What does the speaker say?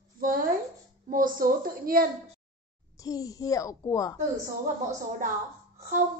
Với một số tự nhiên thì hiệu của tử số và mẫu số đó không.